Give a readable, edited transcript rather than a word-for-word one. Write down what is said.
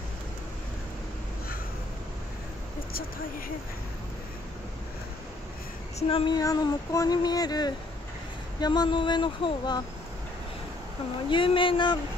めっちゃ大変。ちなみに向こうに見える山の上の方は有名な。